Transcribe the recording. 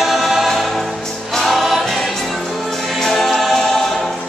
Hallelujah.